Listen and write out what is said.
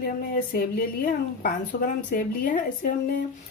हमने ये सेब ले लिए, हम 500 ग्राम सेब लिए हैं। इसे हमने